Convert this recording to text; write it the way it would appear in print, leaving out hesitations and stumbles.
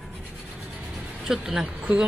ちょっとなんかくぐ。